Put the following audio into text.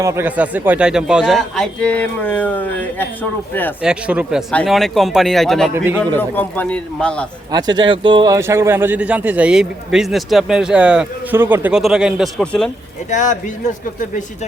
আপনার কাছে আছে? কয়টা আইটেম পাওয়া যায়? আইটেম 100-র উপরে আছে। 100-র উপরে আছে, মানে অনেক কোম্পানির আইটেম আপনি বিক্রি করে থাকেন। কোম্পানির মাল আছে। আচ্ছা, যাই হোক, তো সাগর ভাই, আমরা যদি জানতে চাই এই বিজনেসটা আপনার শুরু করতে কত টাকা ইনভেস্ট করছিলেন? এটা বিজনেস করতে বেশি।